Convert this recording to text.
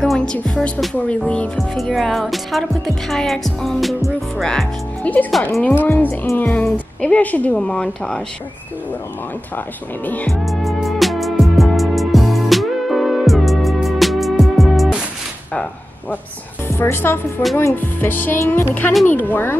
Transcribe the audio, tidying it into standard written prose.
Going to first, before we leave, figure out how to put the kayaks on the roof rack. We just got new ones and maybe I should do a montage. Let's do a little montage maybe. Oh, whoops. First off, if we're going fishing, we kind of need worms.